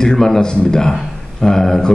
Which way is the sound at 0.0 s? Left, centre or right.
Centre.